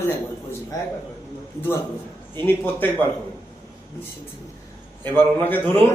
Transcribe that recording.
একবার করেছিল, দুবার করেছিল। ইনি প্রত্যেকবার করেন। এবার ওনাকে ধরুন।